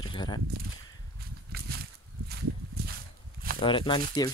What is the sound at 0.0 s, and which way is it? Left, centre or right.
Walk, centre.